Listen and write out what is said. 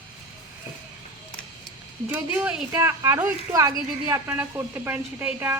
যদিও এটা আরও একটু আগে যদি আপনারা করতে পারেন, সেটা এটা।